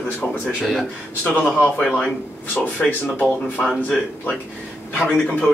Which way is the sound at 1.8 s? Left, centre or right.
Centre.